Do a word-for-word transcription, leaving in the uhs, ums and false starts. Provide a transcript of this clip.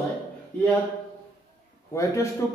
ইয়াত ৱেটেজটো।